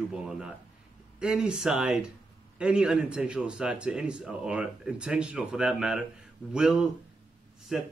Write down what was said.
Cueball or not. Any side, any unintentional side to any, or intentional for that matter, will set